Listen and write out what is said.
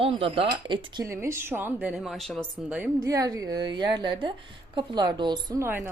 Onda da etkiliymiş. Şu an deneme aşamasındayım. Diğer yerlerde, kapılarda olsun, ayna.